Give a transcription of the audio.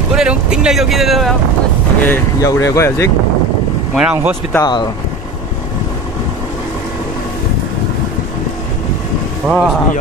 ꯍꯣꯔꯦꯟ ꯑꯃꯨꯛ ꯇꯤꯡ ꯂꯩꯗꯧꯒꯤꯗ꯫ ꯑꯣꯀꯦ, ꯌꯧꯔꯦ ꯑꯩꯈꯣꯏ ꯍꯧꯖꯤꯛ ꯃꯣꯏꯔꯥꯡ ꯍꯣꯁꯄꯤꯇꯥꯜ꯫